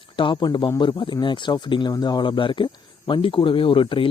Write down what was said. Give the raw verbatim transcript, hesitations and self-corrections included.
Top and bumper பார்த்தீங்கன்னா extra ஃபிட்டிங்கில் வந்து அவைலபிளாக இருக்குது. வண்டி கூடவே ஒரு ட்ரெயில்.